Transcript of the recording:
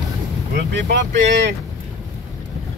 Will be bumpy.